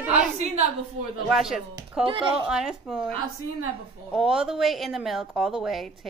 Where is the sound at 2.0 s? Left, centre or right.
Right.